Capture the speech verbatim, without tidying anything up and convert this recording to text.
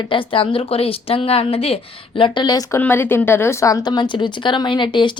పెట్టేస్తే అందరూ కూడా ఇష్టంగా అన్నది లొట్టలు వేసుకొని మరీ తింటారు. సో అంత మంచి రుచికరమైన టేస్ట్.